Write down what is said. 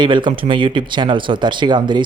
Welcome to my YouTube channel. So Darshika வந்து